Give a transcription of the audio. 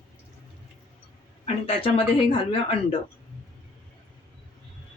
आणि त्याच्यामध्ये हे घालूया अंड.